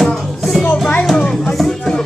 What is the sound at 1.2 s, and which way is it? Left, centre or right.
Music, centre.